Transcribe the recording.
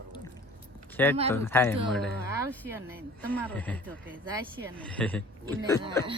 ખેડ તો થાય મળે. આવશે નહીં, તમારો કીધો કે જાશે નહીં. એને.